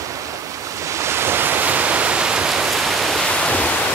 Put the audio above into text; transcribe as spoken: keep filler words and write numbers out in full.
(no speech)